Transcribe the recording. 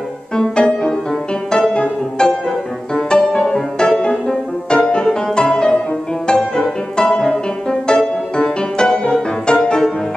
(no speech)